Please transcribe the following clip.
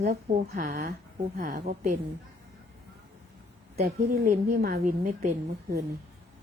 แล้วภูผาก็เป็น แต่พี่ลินพี่มาวินไม่เป็นเมื่อคืนนี้